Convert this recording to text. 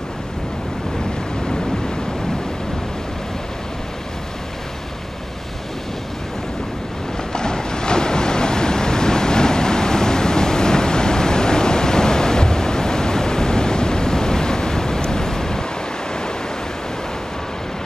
(no speech)